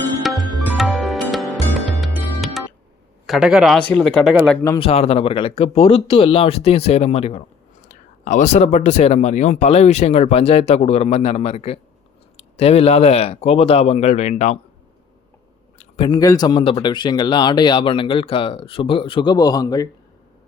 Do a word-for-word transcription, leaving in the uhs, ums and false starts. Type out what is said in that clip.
கடக ராசி அல்லது கடக லக்னம் சார்ந்த நபர்களுக்கு பொறுத்து எல்லா விஷயத்தையும் செய்கிற மாதிரி வரும். அவசரப்பட்டு செய்கிற மாதிரியும் பல விஷயங்கள் பஞ்சாயத்தாக கொடுக்குற மாதிரி நிலமை இருக்குது. தேவையில்லாத கோபதாபங்கள் வேண்டாம். பெண்கள் சம்மந்தப்பட்ட விஷயங்களில் ஆடை ஆபரணங்கள், க சுப சுகபோகங்கள்.